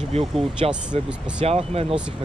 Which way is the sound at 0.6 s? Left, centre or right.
Right.